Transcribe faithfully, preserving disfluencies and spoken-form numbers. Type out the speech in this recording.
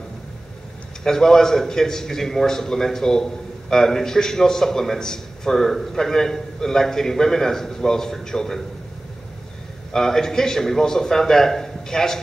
As well as uh, kids using more supplemental uh, nutritional supplements for pregnant and lactating women as, as well as for children. Uh, education, we've also found that cash